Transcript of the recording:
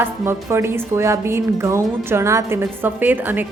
મગફળી, સોયાબીન, ઘઉં, ચણા તેમજ સફેદ અને